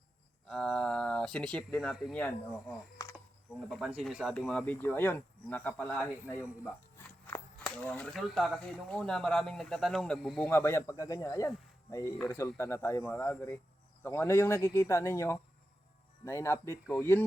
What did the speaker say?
Siniship din natin yan. Oo. Kung napapansin niyo sa ating mga video, ayun, nakapalahi na yung iba. So, ang resulta, kasi nung una, maraming nagtatanong, nagbubunga ba yan pagka ganyan? Ayan, may resulta na tayo, mga kaagri. So, kung ano yung nakikita ninyo na ina-update ko, yun.